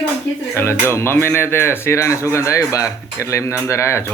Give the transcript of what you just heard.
એટલે જો મમ્મીને તે શીરાની સુગંધ આવી બહાર, એટલે એમને અંદર આવ્યા.